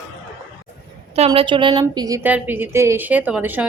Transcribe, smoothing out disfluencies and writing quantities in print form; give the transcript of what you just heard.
তো আমরা চলে এলাম পিজিতে, আর পিজিতে এসে তোমাদের সঙ্গে।